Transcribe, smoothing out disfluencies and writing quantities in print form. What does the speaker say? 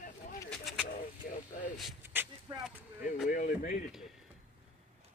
That water don't go over your boat. It probably will. It will immediately.